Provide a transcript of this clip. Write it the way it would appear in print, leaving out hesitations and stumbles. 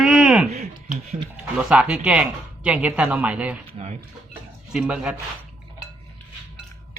รสชาติคือแกงเห็ดใส่หน่อไม้เลย ไหน ซิมเบิ่งกัน